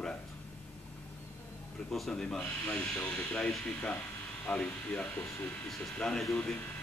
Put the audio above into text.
Ratu. Pretpostavljam da ima najviše ovde krajišnika, ali iako su i sa strane ljudi.